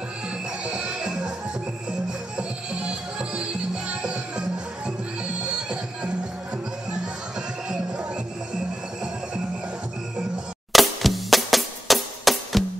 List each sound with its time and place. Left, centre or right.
0.7 s music: centre
3.2 s music: centre
10.7 s music: centre